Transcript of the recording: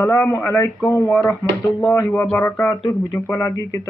Assalamualaikum warahmatullahi wabarakatuh. Berjumpa lagi kita.